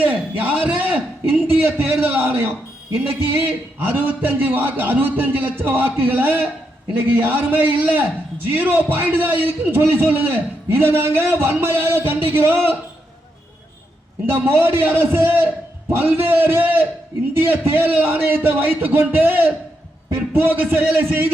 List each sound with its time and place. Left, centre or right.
0.0 s a man's voice: right
14.3 s a man's voice: right